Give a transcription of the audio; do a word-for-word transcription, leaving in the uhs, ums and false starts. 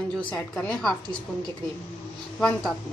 Juice add कर लें, half tea spoon के करीब, वन कप में।